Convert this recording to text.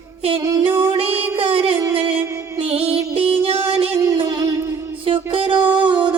എന്നോടെ കരങ്ങൾ നീട്ടി ഞാനെന്നും ശുക്രോതും.